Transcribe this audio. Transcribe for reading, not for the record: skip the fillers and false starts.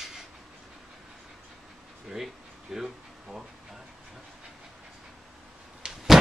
3, 2, 4, 5, 6.